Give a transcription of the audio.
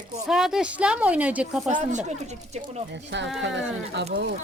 Sağ dışla mı oynayacak kafasında? Götürecek gidecek bunu. Sağ kafasını abo.